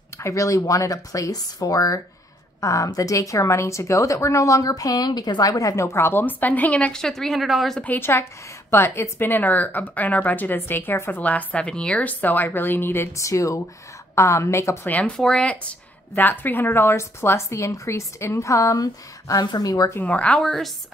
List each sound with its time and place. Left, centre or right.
0.2 s a woman's voice: left; by 7.8 s centre
7.8 s a woman's voice: left
14.9 s speech: centre
16.2 s a woman's voice: left
20.1 s speech: centre
20.4 s a woman's voice: centre